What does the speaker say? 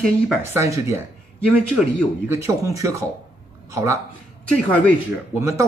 3130点，因为这里有一个跳空缺口。好了，这块位置我们到。